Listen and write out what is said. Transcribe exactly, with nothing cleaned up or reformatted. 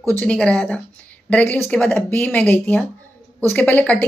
कुछ नहीं कराया था डायरेक्टली। उसके बाद अभी मैं गई थी यहाँ, उसके पहले कटिंग।